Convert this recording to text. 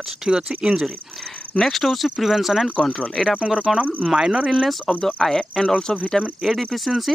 ଠିକ୍ ଅଛି, injury. Next ହେଉଛି prevention and control. ଏଇଟା ଆପଣଙ୍କର କ'ଣ? Minor illness of the eye and also vitamin A deficiency.